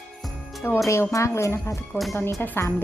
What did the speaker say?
โตเร็วมากเลยนะคะ ทุกคนตอนนี้ก็3